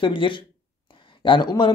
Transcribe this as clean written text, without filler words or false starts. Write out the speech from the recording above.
Çıkabilir. Yani umarım.